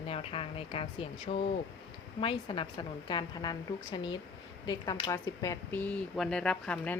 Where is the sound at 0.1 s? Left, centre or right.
Left.